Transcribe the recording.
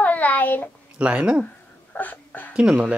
लाएन। लाएन? किन नल्याएको?